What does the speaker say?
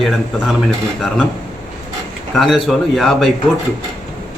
చేయడానికి ప్రధానమైనటువంటి కారణం, కాంగ్రెస్ వాళ్ళు 50 కోట్లు.